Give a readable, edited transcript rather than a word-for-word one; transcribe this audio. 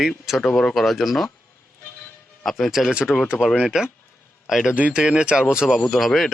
ছোট বড় করার জন্য আপনি চাইলে ছোট করতে পারবেন এটা। আর এটা 2 থেকে নিয়ে 4 বছর বাবুদের হবে। এটা।